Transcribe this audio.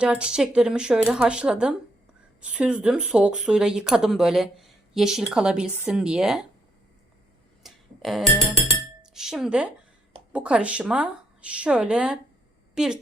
Çiçeklerimi şöyle haşladım. Süzdüm. Soğuk suyla yıkadım böyle yeşil kalabilsin diye. Şimdi bu karışıma şöyle bir